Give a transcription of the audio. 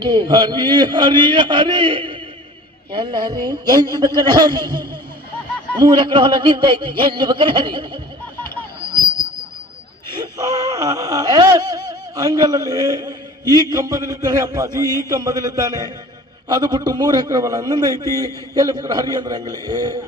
ಹರಿ ಹರಿ ಹರಿ. ಎಲ್ಲ ಹರಿ. ಎಲ್ಲಿ ಬೇಕಾದ್ರೆ ಹರಿ. 3 ಎಕರೆ ಹೊಲ ನಿಂದೈತಿ, ಎಲ್ಲಿ ಬೇಕಾದ್ರೆ ಹರಿ. ಹಂಗಲ್ಲಲ್ಲಿ, ಈ ಕಂಬದಲ್ಲಿದ್ದಾನೆ ಅಪ್ಪಾಜಿ, ಈ ಕಂಬದಲ್ಲಿದ್ದಾನೆ. ಅದು ಬಿಟ್ಟು 3 ಎಕರೆ ಹೊಲ ನನ್ನದೈತಿ, ಎಲ್ಲಿ ಬೇಕಾದ್ರೆ ಹರಿ ಅಂದ್ರೆ ಹಂಗಲಿ.